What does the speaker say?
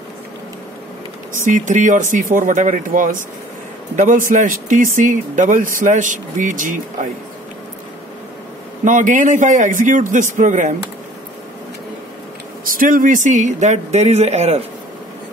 C3 or C4, whatever it was, double slash TC double slash BGI. Now again, if I execute this program, still we see that there is an error.